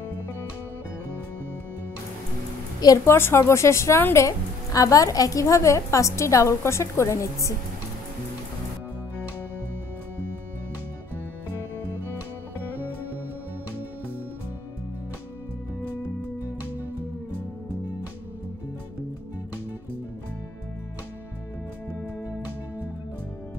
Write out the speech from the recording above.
এরপর সর্বশেষ রাউন্ডে আবার একইভাবে 5টি ডাবল ক্রোশেট করে নিচ্ছি।